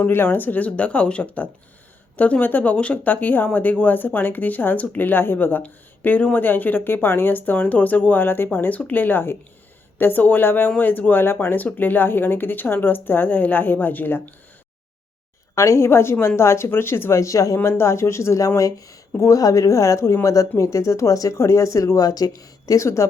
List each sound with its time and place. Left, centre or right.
0.1 s speech: left
15.5 s speech: left